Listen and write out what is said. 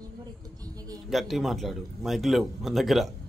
కూడా ఎక్కువ తీయగా ఏం గట్టిగా మాట్లాడు, మైక్ లేవు మన దగ్గర.